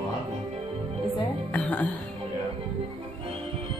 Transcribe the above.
Is there? Uh-huh. Yeah.